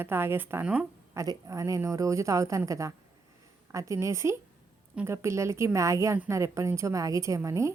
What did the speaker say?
తాగేస్తాను. అదే నేను రోజు తాగుతాను కదా, అది తినేసి ఇంకా పిల్లలకి మ్యాగీ అంటున్నారు ఎప్పటి నుంచో మ్యాగీ చేయమని.